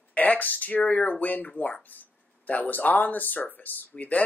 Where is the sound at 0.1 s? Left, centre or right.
Left.